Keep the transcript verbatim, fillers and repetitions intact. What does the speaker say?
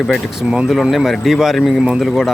Antibiotics మందులు ఉన్నాయి. మరి డీవార్మింగ్ మందులు కూడా.